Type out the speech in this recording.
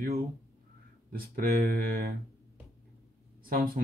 Review despre Samsung.